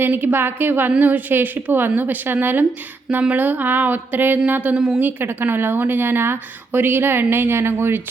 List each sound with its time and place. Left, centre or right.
0.0 s a woman's voice: right